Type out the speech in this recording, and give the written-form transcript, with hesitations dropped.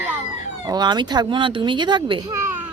ও, আমি থাকবো না, তুমি কি থাকবে?